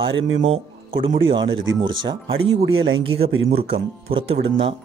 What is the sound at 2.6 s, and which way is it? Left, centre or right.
Speech, right.